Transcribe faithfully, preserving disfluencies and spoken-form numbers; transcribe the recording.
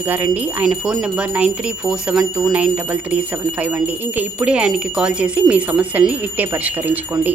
గారండి. ఆయన phone number nine three four seven two nine double three seven five అండి. ఇంకా ఇప్పుడే ఆయనకి కాల్ చేసి మీ సమస్యల్ని ఇట్టే పరిష్కరించుకోండి.